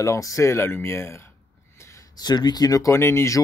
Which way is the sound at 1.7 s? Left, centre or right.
Left.